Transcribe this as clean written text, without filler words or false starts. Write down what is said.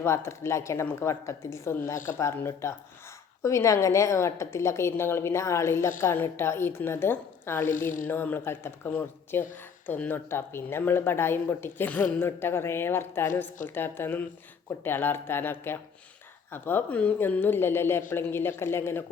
പാത്രത്തിലാക്കിയാണ്ട് നമുക്ക് വട്ടത്തിൽ തിന്നൊക്കെ പറഞ്ഞു കേട്ടോ. അപ്പോൾ പിന്നെ അങ്ങനെ വട്ടത്തിലൊക്കെ ഇരുന്ന് ഞങ്ങൾ പിന്നെ ആളിലൊക്കെയാണ് കേട്ടോ ഇരുന്നത്. ആളിലിരുന്നു നമ്മൾ കൽത്തപ്പൊക്കെ മുറിച്ച് തിന്നിട്ടോ. പിന്നെ നമ്മൾ ബടായും പൊട്ടിച്ച് നിന്നിട്ട കുറേ വർത്താനം, സ്കൂളത്തെ വർത്താനം, കുട്ടികളെ വർത്താനമൊക്കെ. അപ്പോൾ ഒന്നുമില്ലല്ലോ അല്ലേ, എപ്പോഴെങ്കിലൊക്കെ അല്ലേ ഇങ്ങനെ.